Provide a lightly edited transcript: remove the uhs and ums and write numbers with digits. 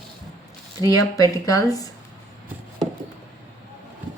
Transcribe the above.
Three of Pentacles.